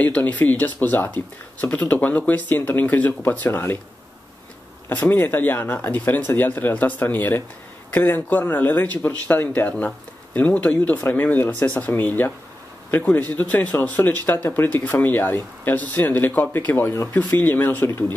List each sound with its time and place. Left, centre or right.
0.0 s speech: centre
4.8 s speech: left